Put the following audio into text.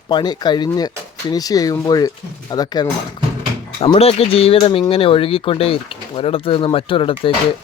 പണി കഴിഞ്ഞ് ഫിനിഷ് ചെയ്യുമ്പോൾ അതൊക്കെ അങ്ങ് മറക്കും. നമ്മുടെയൊക്കെ ജീവിതം ഇങ്ങനെ ഒഴുകിക്കൊണ്ടേയിരിക്കും, ഒരിടത്ത് നിന്ന് മറ്റൊരിടത്തേക്ക്.